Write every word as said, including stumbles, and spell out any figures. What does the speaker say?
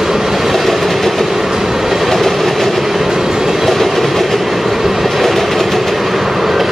(no speech)